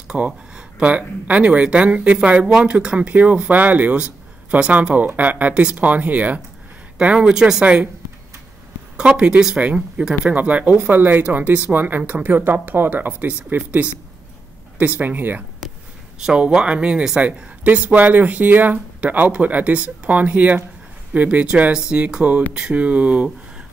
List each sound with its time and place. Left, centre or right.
0.1 s speech: right
7.0 s speech: right
7.6 s speech: right
9.2 s speech: centre
10.3 s speech: right
14.8 s speech: right
16.3 s speech: right
17.6 s speech: right
21.7 s speech: centre